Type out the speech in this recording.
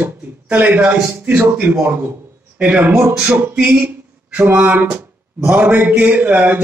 শক্তি। তাহলে এটা স্থিতিশক্তির বর্গ। এটা মোট শক্তি সমান ভরবেগকে।